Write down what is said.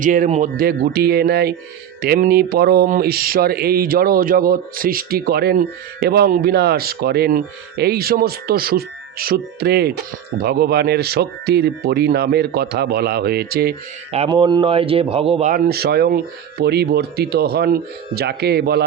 নিজের মধ্যে গুটিয়ে নেয়, তেমনি পরম ঈশ্বর এই জড় জগৎ সৃষ্টি করেন এবং বিনাশ করেন। এই সমস্ত সূত্রে ভগবানের শক্তির পরিণামের কথা বলা হয়েছে। এমন নয় যে ভগবান স্বয়ং পরিবর্তিত হন, যাকে বলা।